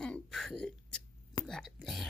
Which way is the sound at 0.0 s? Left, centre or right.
Centre.